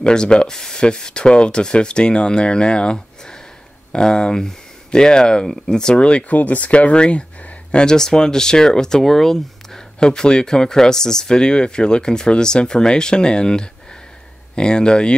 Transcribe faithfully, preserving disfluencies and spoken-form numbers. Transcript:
There's about twelve to fifteen on there now. Um, yeah, it's a really cool discovery, and I just wanted to share it with the world. Hopefully you'll come across this video if you're looking for this information and, and uh,